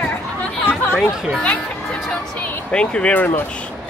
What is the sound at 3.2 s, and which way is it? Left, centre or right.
Speech, left.